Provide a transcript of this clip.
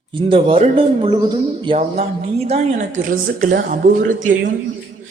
இந்த வருடம் முழுவதும் யா அல்லாஹ் நீ தான் எனக்கு ரிஸ்கில் அபிவிருத்தியையும்